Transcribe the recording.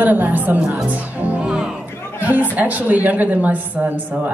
But alas, I'm not. He's actually younger than my son, so.